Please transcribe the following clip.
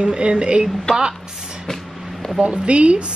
In a box of all of these.